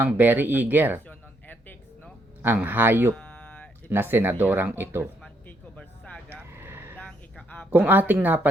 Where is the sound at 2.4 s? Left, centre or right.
Right.